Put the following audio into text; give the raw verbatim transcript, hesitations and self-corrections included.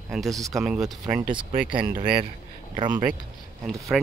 And this is coming with front disc brake and rear drum brake. And the front